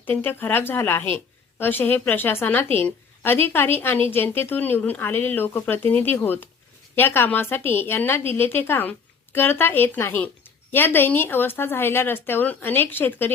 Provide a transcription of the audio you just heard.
अत्यंत खराब झाला आहे. असे हे प्रशासनातील अधिकारी आणि जनतेतून निवडून आलेले लोकप्रतिनिधी होत. या कामासाठी यांना दिले ते काम करता येत नाही. या दयनीय अवस्था झालेल्या रस्त्यावरून अनेक शेतकरी.